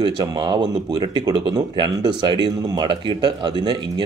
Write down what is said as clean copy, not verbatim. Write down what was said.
വെച്ച മാവൊന്ന് പുരട്ടി കൊടുക്കുന്നു. രണ്ട് സൈഡിൽ നിന്നും മടക്കിയിട്ട് അതിനെ ഇങ്ങനെ.